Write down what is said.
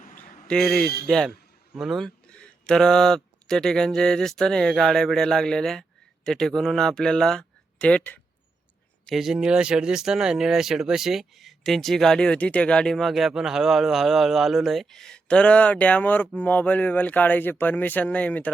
Tehri dam म्हणून. तर त्या ठिकाणी जे दिसतं ना हे गाड्या बिड्या लागलेल्या, त्या ठिकाणून आपल्याला थेट हे जे निळं शेड दिसतं ना, निळ्या शेडपाशी त्यांची गाडी होती, त्या गाडीमागे आपण हळूहळू हळूहळू आलेलो आहे. तर डॅमवर मोबाईल बिबाईल काढायची परमिशन नाही मित्र.